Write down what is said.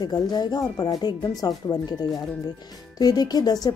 गल जाएगा और पराठे एकदम सॉफ्ट बन के तैयार होंगे। तो ये देखिए 10 से